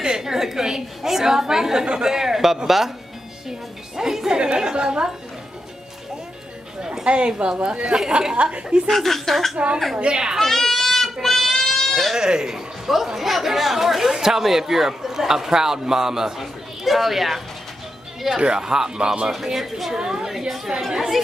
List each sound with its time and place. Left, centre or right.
0.0 s a woman's voice: centre
6.8 s a woman's voice: centre
8.8 s a woman's voice: centre
9.9 s a woman's voice: right
10.4 s goat: centre
12.1 s speech: centre
16.8 s a woman's voice: centre
18.3 s speech: centre